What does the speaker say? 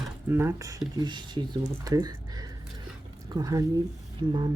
Na 30 zł. Kochani, mamy.